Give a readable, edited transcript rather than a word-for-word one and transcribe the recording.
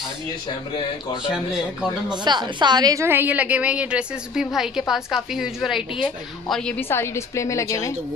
ये शैमरे है, कॉटन है, कॉटन वगैरह सारे जो हैं ये लगे हुए हैं। ये ड्रेसेस भी भाई के पास काफ़ी ह्यूज वैरायटी है और ये भी सारी डिस्प्ले में लगे हुए हैं।